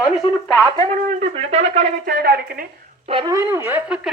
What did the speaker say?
మనిషిని పాపముల నుండి విడుదల కలుగ చేయడానికి ప్రభువుని యేసు.